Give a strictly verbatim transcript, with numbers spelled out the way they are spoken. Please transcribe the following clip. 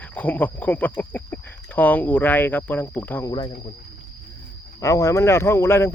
คมเอาคมเอา ทองอุไรครับกำลังปลูกทองอุไรทั้งคุณ เอาหอยมันแล้วทองอุไรทั้ง